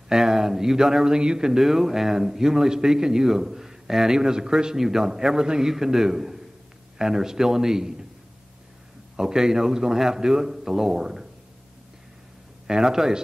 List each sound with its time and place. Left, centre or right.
0.1 s speech: centre
1.6 s speech: centre
9.1 s speech: centre
12.6 s speech: centre